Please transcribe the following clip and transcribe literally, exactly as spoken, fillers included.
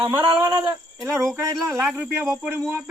તમારા હાલવાના છે? એટલે રોકડા, એટલા લાખ રૂપિયા બપોરે હું આપે.